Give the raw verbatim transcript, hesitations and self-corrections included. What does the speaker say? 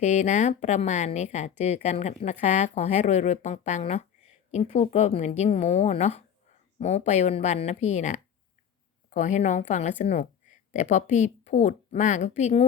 เคนะ ประมาณนี้ค่ะ เจอกันนะคะ ขอให้รวยๆปังๆเนาะยิ่งพูดก็เหมือนยิ่งโม้เนาะ โม้ไปวันๆนะพี่นะ ขอให้น้องฟังแล้วสนุก แต่พอพี่พูดมากพี่ง่วง